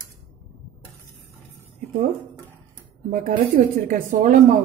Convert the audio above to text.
இப்போது நம்ம கரைச்சி வச்சுருக்க சோள மாவு.